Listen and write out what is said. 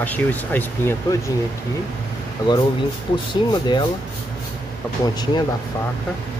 Achei a espinha todinha aqui. Agora eu vou vir por cima dela, com a pontinha da faca.